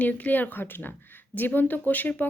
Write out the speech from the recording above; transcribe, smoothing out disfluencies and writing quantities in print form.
Nuclear ঘটনা। জীবন্ত কোষের।